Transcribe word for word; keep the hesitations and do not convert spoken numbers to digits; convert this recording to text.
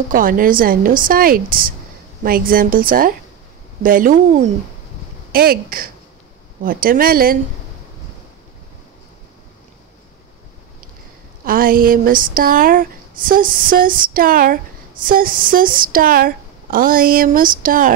Corners and no sides. My examples are balloon, egg, watermelon. I am a star, s s star, s s star. I am a star.